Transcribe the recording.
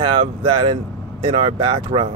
Have that in our background.